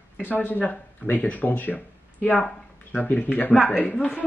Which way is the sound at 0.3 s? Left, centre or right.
Left.